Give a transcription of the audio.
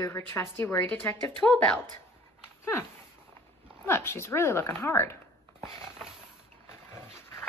Her trusty Worry Detective tool belt. Look, she's really looking hard.